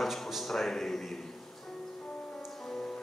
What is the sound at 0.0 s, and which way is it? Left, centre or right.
Speech, centre.